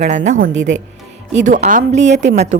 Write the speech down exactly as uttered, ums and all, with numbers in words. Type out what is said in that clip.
ಹೊಂದಿದೆ. ಇದು ಆಮ್ಲೀಯತೆ ಮತ್ತು.